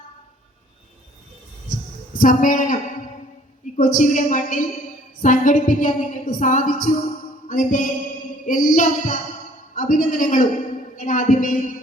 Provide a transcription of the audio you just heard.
സമ്മേളനം ഈ കൊച്ചിയുടെ മണ്ണിൽ സംഘടിപ്പിക്കാൻ നിങ്ങൾക്ക് സാധിച്ചു. അതിന്റെ എല്ലാവിധ അഭിനന്ദനങ്ങളും ഞാൻ ആദ്യമേ.